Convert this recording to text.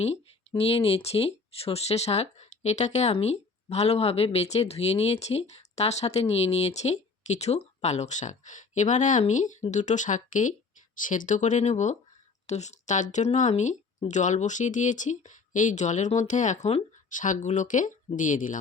নিয়ে নিয়েছি সর্ষে শাক, এটাকে আমি ভালোভাবে বেছে ধুয়ে নিয়েছি। তার সাথে নিয়ে নিয়েছি কিছু পালক শাক। এবারে আমি দুটো শাককেই সেদ্ধ করে নেব। তো তার জন্য আমি জল বসিয়ে দিয়েছি। এই জলের মধ্যে এখন শাকগুলোকে দিয়ে দিলাম।